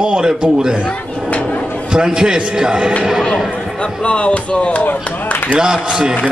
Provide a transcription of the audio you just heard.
Amore pure. Francesca. Applauso. Grazie.